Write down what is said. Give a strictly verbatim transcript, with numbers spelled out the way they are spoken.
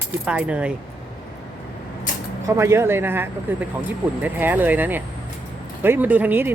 ที่ป้ายเนย เข้ามาเยอะเลยนะฮะ ก็คือเป็นของญี่ปุ่นแท้ๆเลยนะเนี่ย เฮ้ย มาดูทางนี้ดิ